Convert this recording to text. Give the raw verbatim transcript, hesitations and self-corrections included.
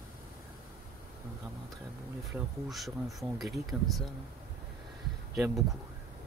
Vraiment très beau, les fleurs rouges sur un fond gris comme ça, là. J'aime beaucoup.